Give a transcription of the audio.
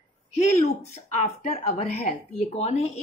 He looks after our health. ये कौन है?